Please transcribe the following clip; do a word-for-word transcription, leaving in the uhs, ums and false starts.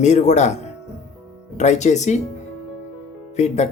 మీరు కూడా ట్రై చేసి ఫీడ్బ్యాక్.